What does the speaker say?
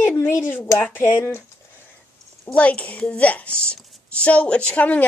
Had made his weapon like this. So it's coming